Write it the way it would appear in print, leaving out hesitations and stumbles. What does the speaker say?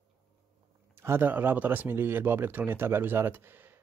هذا الرابط الرسمي للبوابة الإلكترونية التابعة لوزارة.